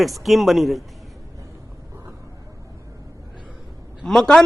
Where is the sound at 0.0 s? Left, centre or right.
Centre.